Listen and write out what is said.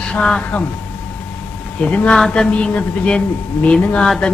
Şahym, siziň adamyňyz bilen meniň.